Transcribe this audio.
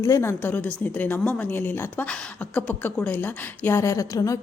ನಾನು ತರೋದು ಸ್ನೇಹಿತರೆ. ನಮ್ಮ ಮನೆಯಲ್ಲಿಲ್ಲ ಅಥವಾ ಅಕ್ಕಪಕ್ಕ ಕೂಡ ಇಲ್ಲ, ಯಾರ್ಯಾರ ಹತ್ರನೋ.